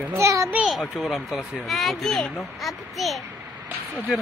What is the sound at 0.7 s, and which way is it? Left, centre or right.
A child's voice, centre.